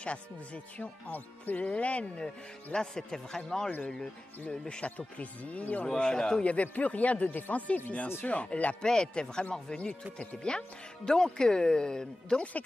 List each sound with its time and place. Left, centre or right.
0.7 s speech: left
1.7 s speech: left
4.8 s speech: left
5.9 s speech: centre
6.4 s speech: left
8.8 s speech: centre